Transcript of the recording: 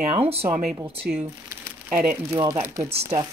Now, so I'm able to edit and do all that good stuff.